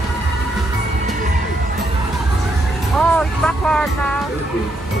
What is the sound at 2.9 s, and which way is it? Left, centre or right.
Speech, centre.